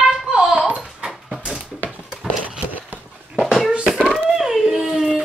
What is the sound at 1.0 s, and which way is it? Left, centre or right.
Dog, centre.